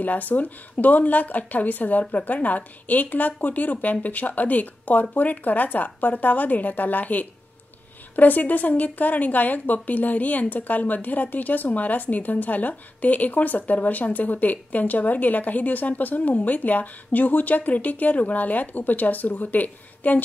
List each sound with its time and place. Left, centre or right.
0.0 s a woman's voice: left